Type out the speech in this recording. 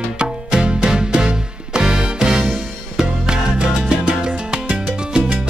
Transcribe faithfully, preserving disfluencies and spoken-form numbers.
Una noche más.